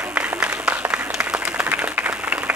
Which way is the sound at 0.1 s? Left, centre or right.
Right.